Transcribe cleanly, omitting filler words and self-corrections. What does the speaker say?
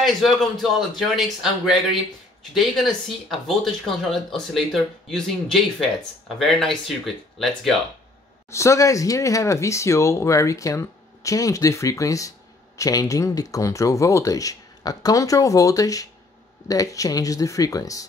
Guys, welcome to Allotronics. I'm Gregory. Today you're gonna see a voltage controlled oscillator using JFETs, a very nice circuit. Let's go. So guys, here you have a VCO where we can change the frequency, changing the control voltage. A control voltage that changes the frequency.